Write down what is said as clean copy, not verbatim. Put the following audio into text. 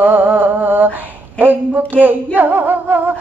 행복해요.